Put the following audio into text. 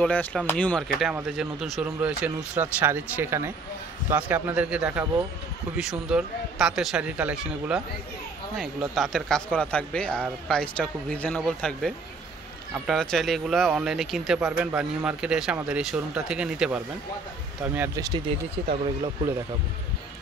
চলে আসলাম নিউ মার্কেটে, আমাদের যে নতুন শোরুম রয়েছে নুসরাত শাড়ি, সেখানে। তো আজকে আপনাদেরকে দেখাবো খুবই সুন্দর তাঁতের শাড়ির কালেকশন এগুলো। হ্যাঁ, এগুলো তাঁতের কাজ করা থাকবে আর প্রাইসটা খুব রিজনেবল থাকবে। আপনারা চাইলে এগুলো অনলাইনে কিনতে পারবেন বা নিউ মার্কেটে এসে আমাদের এই শোরুমটা থেকে নিতে পারবেন। তো আমি অ্যাড্রেসটি দিয়ে দিচ্ছি, তারপরে এগুলো খুলে দেখাবো।